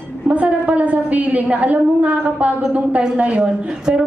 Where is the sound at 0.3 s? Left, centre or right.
Right.